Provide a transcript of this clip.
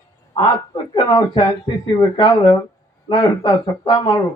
ಆತ್ಮಕ್ಕೆ ನಾವು ಶಾಂತಿ ಸಿಗ್ಬೇಕಾದ್ರೆ ನಾವು ಇಂಥ ಸಪ್ತಾಹ ಮಾಡ್ಬೇಕು.